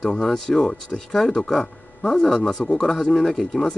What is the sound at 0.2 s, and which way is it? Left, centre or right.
Speech, centre.